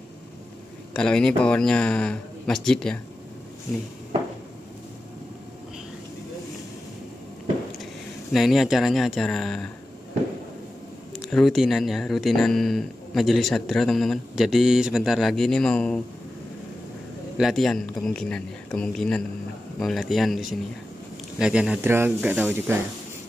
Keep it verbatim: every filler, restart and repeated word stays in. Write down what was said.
Kalau ini powernya masjid ya. Ini. Nah, ini acaranya acara rutinan ya, rutinan majelis hadroh teman-teman. Jadi sebentar lagi ini mau latihan kemungkinan ya, kemungkinan teman-teman mau latihan di sini ya. Latihan hadroh nggak tahu juga ya.